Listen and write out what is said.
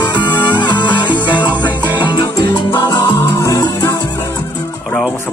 Ahora vamos a